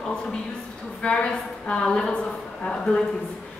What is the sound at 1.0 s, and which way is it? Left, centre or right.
A woman's voice, left.